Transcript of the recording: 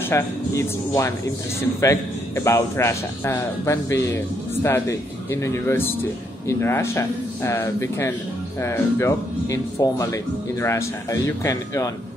It's one interesting fact about Russia. When we study in university in Russia, we can work informally in Russia. You can earn.